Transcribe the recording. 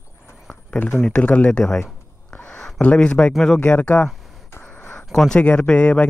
पहले तो न्यूट्रल कर लेते भाई। मतलब इस बाइक में जो गियर का कौन से गियर पे है बाइक।